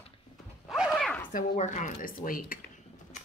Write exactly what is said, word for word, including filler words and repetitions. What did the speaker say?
So we'll work on it this week.